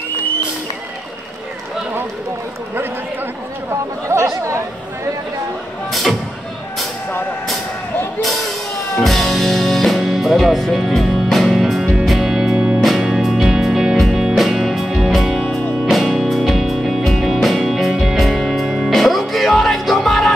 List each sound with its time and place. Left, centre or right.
4.4 s chatter: right
5.9 s music: centre
9.0 s music: centre
12.5 s music: centre
12.8 s music: centre